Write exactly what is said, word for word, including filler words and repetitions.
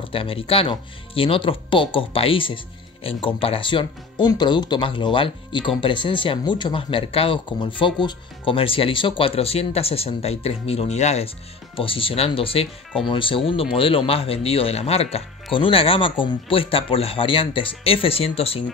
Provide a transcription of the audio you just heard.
Norteamericano y en otros pocos países. En comparación, un producto más global y con presencia en muchos más mercados como el Focus comercializó cuatrocientas sesenta y tres mil unidades, posicionándose como el segundo modelo más vendido de la marca. Con una gama compuesta por las variantes F ciento cincuenta.